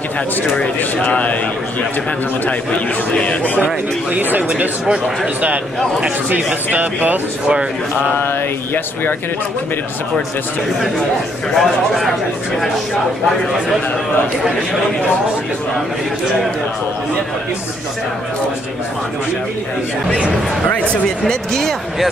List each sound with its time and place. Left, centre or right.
2.4 s a man's voice: left
3.5 s speech: right
4.8 s speech: centre
6.3 s speech: right
11.5 s speech: centre
21.3 s speech: centre